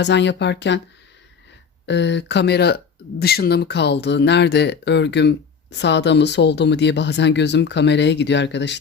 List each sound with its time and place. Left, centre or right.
0.0 s speech: left
1.9 s speech: left